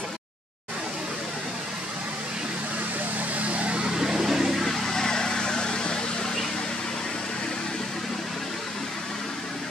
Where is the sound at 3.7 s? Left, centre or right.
Centre.